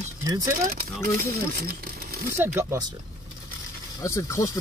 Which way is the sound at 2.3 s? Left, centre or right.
Centre.